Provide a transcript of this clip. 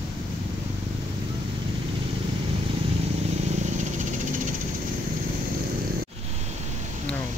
No.